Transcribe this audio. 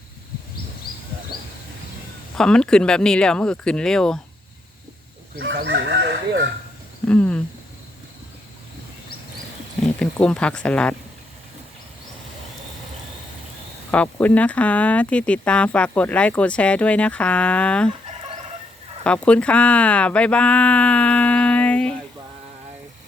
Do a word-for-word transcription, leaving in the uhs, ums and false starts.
พอมันขึ้นแบบนี้แล้วมันก็ขึ้นเร็ว ขึ้นทางนี้เร็ว อืม นี่เป็นกลุ่มผักสลัด ขอบคุณนะคะที่ติดตามฝากกดไลค์กดแชร์ด้วยนะคะ ขอบคุณค่ะ บ๊ายบาย บายบาย